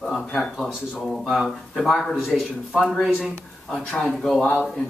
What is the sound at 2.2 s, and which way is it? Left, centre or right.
Speech, centre.